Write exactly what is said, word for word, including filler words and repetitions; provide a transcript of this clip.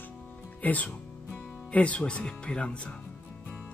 Eso, eso es esperanza.